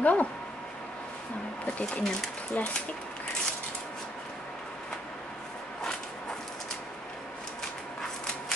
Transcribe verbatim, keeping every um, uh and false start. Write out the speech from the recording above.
Go. Now I put it in a plastic.